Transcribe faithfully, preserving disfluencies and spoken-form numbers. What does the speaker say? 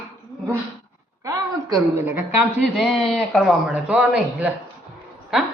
વાહ, કામ જ કરવું એટલે કામ છે તે કરવા મળે તો નહીં લે. હા.